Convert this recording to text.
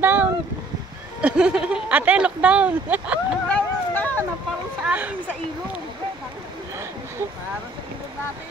Down. Ate, look down. Look down, look down. Parang sa atin sa ilog. Parang sa ilog natin.